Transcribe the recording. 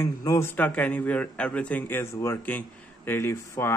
No stuck anywhere, everything is working really fine.